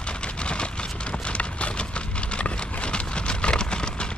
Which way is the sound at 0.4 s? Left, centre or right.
Left.